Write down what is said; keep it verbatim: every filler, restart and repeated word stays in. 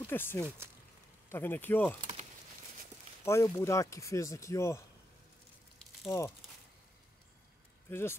Aconteceu. Tá vendo aqui, ó? Olha o buraco que fez aqui, ó. Ó. Fez esse